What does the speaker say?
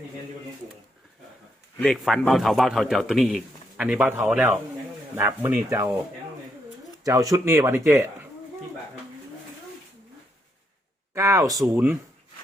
เลขฝันเบาเถาเบาเถาเจ้าตัวนี้อีก อันนี้เบาเถาแล้วนะครับมื่อนี้เจ้าชุดนี้วันนี้เจ้ 90